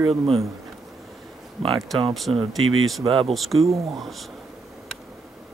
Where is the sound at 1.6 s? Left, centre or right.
Centre.